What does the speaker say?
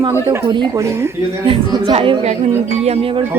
আমি তো ঘড়িই পরিনি। যাই হোক, এখন গিয়ে আমি আবার।